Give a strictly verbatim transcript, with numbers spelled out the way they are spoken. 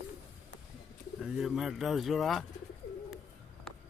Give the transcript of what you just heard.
এই যে ম্যাড্রাস জোড়া।